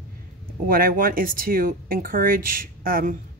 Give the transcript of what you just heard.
What I want is to encourage